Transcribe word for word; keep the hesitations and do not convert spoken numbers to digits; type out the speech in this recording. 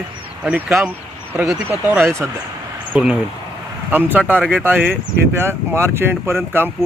आणि काम प्रगतीपथावर आहे सध्या. पूर्ण होईल. आमचा टार्गेट आहे येत्या मार्च एंडपर्यंत काम पूर्ण.